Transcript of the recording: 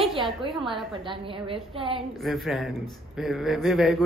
क्या कोई हमारा पर्दा नहीं है, we're friends. We're friends. We're very good.